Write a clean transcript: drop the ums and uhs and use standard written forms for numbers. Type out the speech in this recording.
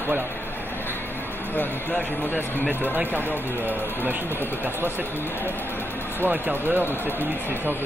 Voilà. Voilà, donc là j'ai demandé à ce qu'ils me mettent un quart d'heure de machine, donc on peut faire soit 7 minutes, soit un quart d'heure, donc 7 minutes c'est 15.